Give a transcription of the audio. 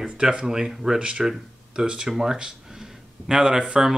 You've definitely registered those two marks. Now that I've firmly